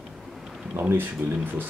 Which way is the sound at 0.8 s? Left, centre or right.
Right.